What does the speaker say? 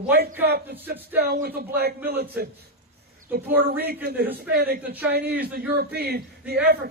White cop that sits down with a black militant, the Puerto Rican, the Hispanic, the Chinese, the European, the African.